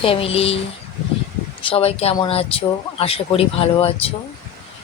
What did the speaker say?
Family, সবাই কেমন আছো? আশা করি ভালো আছো।